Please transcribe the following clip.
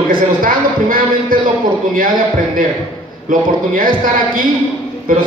Lo que se nos está dando primeramente es la oportunidad de aprender, la oportunidad de estar aquí, pero